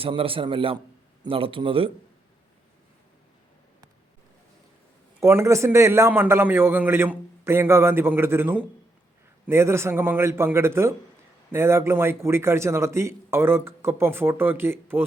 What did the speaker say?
സന്ദർശനമെല്ലാം നടത്തുന്നത്. കോൺഗ്രസിൻ്റെ എല്ലാ മണ്ഡലം യോഗങ്ങളിലും പ്രിയങ്ക ഗാന്ധി പങ്കെടുത്തിരുന്നു. നേതൃസംഗമങ്ങളിൽ പങ്കെടുത്ത് നേതാക്കളുമായി കൂടിക്കാഴ്ച നടത്തി, അവർക്കൊപ്പം ഫോട്ടോയ്ക്ക് പോസ്.